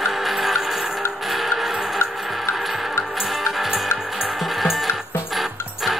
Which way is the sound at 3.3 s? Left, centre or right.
Centre.